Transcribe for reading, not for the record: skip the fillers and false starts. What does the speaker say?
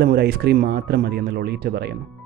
ഒരു ഐസ്ക്രീം മാത്രം മതിയെന്ന് ലൊളീറ്റ പറയുന്നു.